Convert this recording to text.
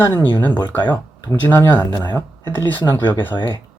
하는 이유는 뭘까요? 동진하면 안 되나요? 헤들리 순환구역에서의